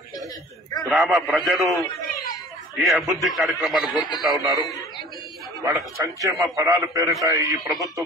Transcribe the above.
గ్రామ ప్రజలు ఏ అభివృద్ధి కార్యక్రమాలు కోరుకుంటా ఉన్నారు, వాళ్ళకు సంక్షేమ ఫలాలు పేరిట ఈ ప్రభుత్వం.